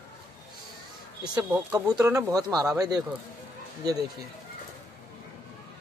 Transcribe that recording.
इससे कबूतरों ने बहुत मारा भाई। देखो ये देखिए।